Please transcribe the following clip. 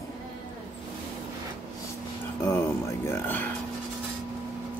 Oh my God.